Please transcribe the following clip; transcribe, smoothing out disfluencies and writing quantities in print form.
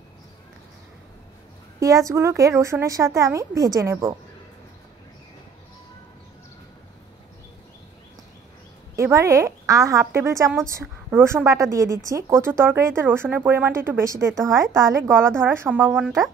পেঁয়াজগুলোকে রসুনের সাথে আমি ভেজে নেব। এবারে হাফ টেবিল চামচ রসুন বাটা দিয়ে দিচ্ছি। কচু তরকারিতে রসুনের পরিমাণটা একটু বেশি দিতে হয়, তাহলে গলা ধরার সম্ভাবনাটা